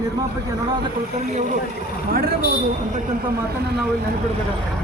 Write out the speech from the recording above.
ನಿರ್ಮಾಪಕಿ ಅನುರಾಧ ಕುಲಕರ್ಣಿಯವರು ಮಾಡಿರಬಹುದು ಅಂತಕ್ಕಂಥ ಮಾತನ್ನು ನಾವು ಇಲ್ಲಿ ನೆನಪಿಡಬೇಕಾಗ್ತದೆ.